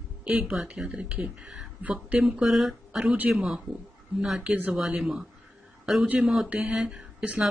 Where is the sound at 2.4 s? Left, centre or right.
Centre.